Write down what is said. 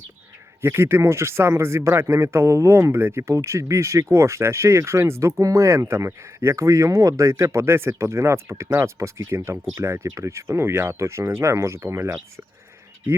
Який ти можеш сам розібрати на металолом, блядь, і отримати більші кошти. А ще якщо він з документами, як ви йому віддаєте по 10, по 12, по 15, по скільки він там купляє ті причепи. Ну, я точно не знаю, можу помилятися. І